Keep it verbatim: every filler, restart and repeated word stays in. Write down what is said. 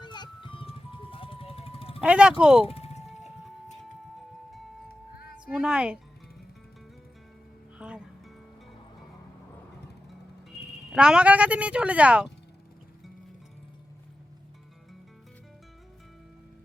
এই দেখো সোনায়ের হার। রামাকার কাছে নিয়ে চলে যাও।